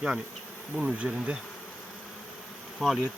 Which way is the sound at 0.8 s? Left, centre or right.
Centre.